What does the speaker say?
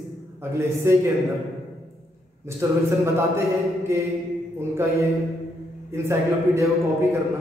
अगले हिस्से के अंदर मिस्टर विल्सन बताते हैं कि उनका ये इंसाइक्लोपीडिया को कॉपी करना।